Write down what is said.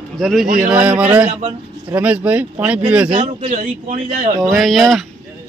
જલુજી અને અમારે રમેશભાઈ પાણી પીવે છે. તો હવે અહીંયા.